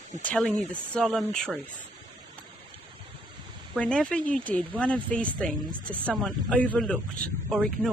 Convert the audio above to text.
I'm telling you the solemn truth. Whenever you did one of these things to someone overlooked or ignored,